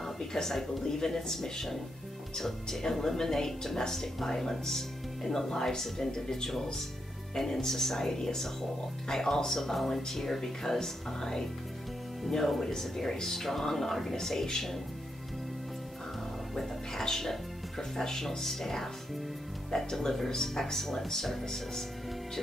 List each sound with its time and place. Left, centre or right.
0.0 s speech: centre
16.5 s speech: centre